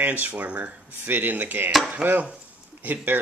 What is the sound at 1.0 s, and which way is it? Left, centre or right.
Speech, right.